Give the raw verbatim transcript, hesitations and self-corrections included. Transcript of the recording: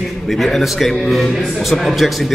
Maybe an escape room or some objects in